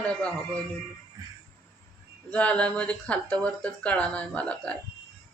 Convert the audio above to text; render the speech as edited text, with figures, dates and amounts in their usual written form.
भावा बहिणींनो, झालं म्हणजे खालतं वरतच कळा नाही मला काय.